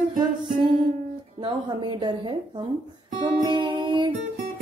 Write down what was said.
हसी। नाउ हमें डर है, हम हमें।